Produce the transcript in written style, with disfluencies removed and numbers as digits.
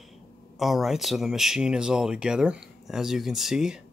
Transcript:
Alright, so the machine is all together, as you can see.